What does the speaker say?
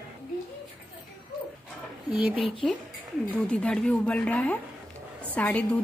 ये देखिए दूध इधर भी उबल रहा है, सारे दूध।